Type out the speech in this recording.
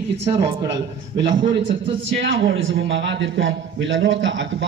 کې څه راکړل؟ ویله خورې څه ته شیان غواړې، زه به مغه درکوم. ویله راکه. اکبر.